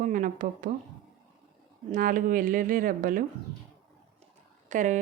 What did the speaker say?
మినప్పప్పు, 4 వెల్లుల్లి రెబ్బలు,